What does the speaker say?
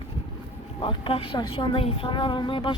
Arkadaşlar, şu anda insanlar olmaya başladı.